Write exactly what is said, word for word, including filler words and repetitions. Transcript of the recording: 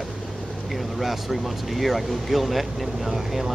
You know, the last three months of the year, I go gill netting and uh, hand.